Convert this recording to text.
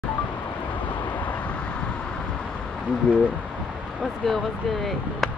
You good? What's good? What's good?